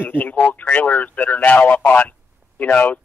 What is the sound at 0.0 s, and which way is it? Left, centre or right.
Speech, left.